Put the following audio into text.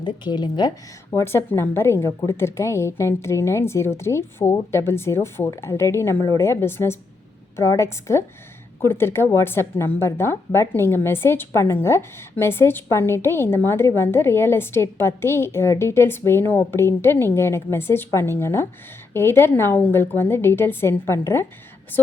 வந்து கேளுங்க. WhatsApp number இங்கே கொடுத்துருக்கேன், 8939034004. ஆல்ரெடி நம்மளுடைய பிஸ்னஸ் ப்ராடக்ட்ஸ்க்கு கொடுத்துருக்க வாட்ஸ்அப் நம்பர் தான். பட் நீங்கள் மெசேஜ் பண்ணுங்கள். மெசேஜ் பண்ணிவிட்டு இந்த மாதிரி வந்து ரியல் எஸ்டேட் பற்றி டீட்டெயில்ஸ் வேணும் அப்படின்ட்டு நீங்கள் எனக்கு மெசேஜ் பண்ணிங்கன்னா, எய்தர் நான் உங்களுக்கு வந்து டீட்டெயில்ஸ் சென்ட் பண்ணுறேன். ஸோ.